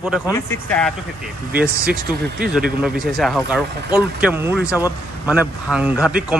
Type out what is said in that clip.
এখন। 6 250। BS 6 250, যদি কোনোবাই বিচাৰিছে আহক। আৰু সকলোতকৈ মোৰ হিচাপত মানে সাংঘাতিক কম।